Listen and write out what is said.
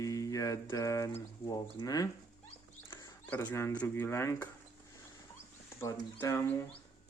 Jeden łowny. Teraz miałem drugi lęk 2 dni temu.